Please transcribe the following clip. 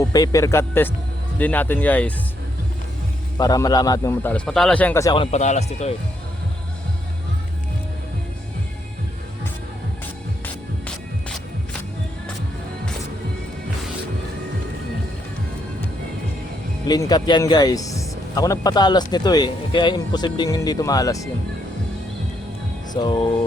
Paper cut test din natin guys, para malaman natin kung matalas. Matalas yan kasi ako nagpatalas dito eh. Clean cut yan guys. Ako nagpatalas nito eh. Kaya imposibleng hindi tumalas yan. So